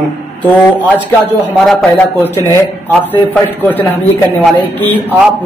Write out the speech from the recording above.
तो आज का जो हमारा पहला क्वेश्चन है, आपसे फर्स्ट क्वेश्चन हम ये करने वाले हैं कि आप।